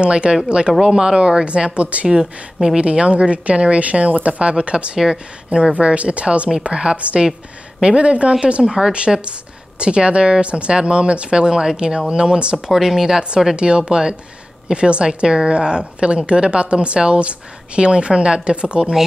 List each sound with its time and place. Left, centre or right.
0.0 s speech: right
2.0 s speech: centre
4.9 s speech: centre
8.6 s speech: centre
9.8 s speech: right
12.7 s speech: centre
13.6 s speech: right